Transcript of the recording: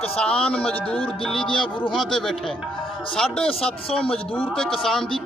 کسان مزدور دلی دیاں بروہاں تے بیٹھا ہے۔ 750 مزدور تے کسان دی۔